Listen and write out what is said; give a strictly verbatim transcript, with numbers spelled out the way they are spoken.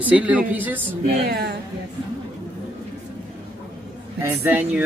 See little pieces? Yeah. And then you.